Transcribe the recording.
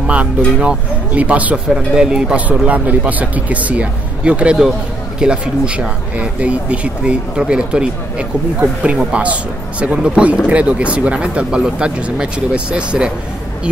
Mandoli, no? Li passo a Ferrandelli, li passo a Orlando, li passo a chi che sia. Io credo che la fiducia dei propri elettori è comunque un primo passo. Secondo poi credo che sicuramente al ballottaggio, se mai ci dovesse essere,